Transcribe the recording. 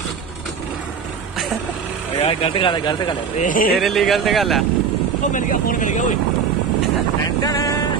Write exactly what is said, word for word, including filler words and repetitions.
यार गलत गल है, गलत गल है। तेरे लिए गलत गल है। ओ मिल गया फोन, मिल गया ओए।